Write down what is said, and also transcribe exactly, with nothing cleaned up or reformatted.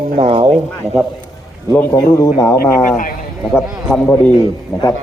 หนาวนะครับ ลมของฤดูหนาวมานะครับทันพอดีนะครับ